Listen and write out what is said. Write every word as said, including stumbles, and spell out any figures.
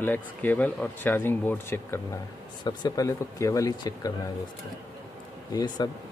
Flex cable और charging board check करना है। सबसे पहले तो केबल ही चेक करना है दोस्तों। ये सब।